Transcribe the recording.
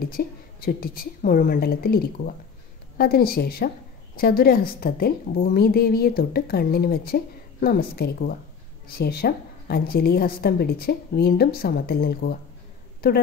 പിടിച്ച് ചുറ്റിച്ച് മുഴുമണ്ഡലത്തിലിരിക്കുക. അതിനുശേഷം ചതുരഹസ്തത്തിൽ ഭൂമിദേവിയെ തൊട്ട് കണ്ണിന് വച്ച് നമസ്കരിക്കുക. ശേഷം അഞ്ജലി ഹസ്തം പിടിച്ച് വീണ്ടും സമത്തിൽ നിൽക്കുക. തുടർന്ന്.